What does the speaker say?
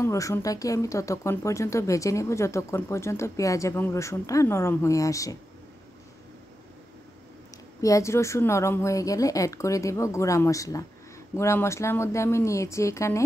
রসুনটাকে আমি ততক্ষণ পর্যন্ত ভেজে নেব যতক্ষণ পর্যন্ত পেঁয়াজ এবং রসুনটা নরম হয়ে আসে। পেঁয়াজ রসুন নরম হয়ে গেলে অ্যাড করে দেব গুঁড়া মশলা। গুঁড়া মশলার মধ্যে আমি নিয়েছি এখানে।